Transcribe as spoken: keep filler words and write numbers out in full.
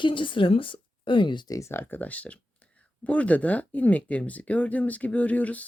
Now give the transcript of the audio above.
İkinci sıramız ön yüzdeyiz arkadaşlarım. Burada da ilmeklerimizi gördüğümüz gibi örüyoruz.